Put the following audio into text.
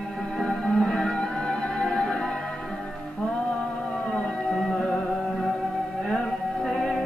Fatme, erzähl.